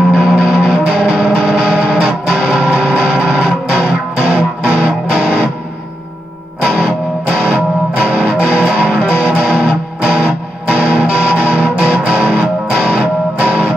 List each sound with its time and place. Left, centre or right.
0.1 s music: centre
7.3 s music: centre
13.0 s music: right